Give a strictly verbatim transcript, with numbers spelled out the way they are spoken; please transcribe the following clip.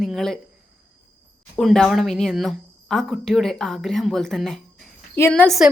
നിങ്ങൾ ഉണ്ടാവണം ഇനിയെന്നും, ആ കുട്ടിയുടെ ആഗ്രഹം പോലെ തന്നെ. എന്നാൽ.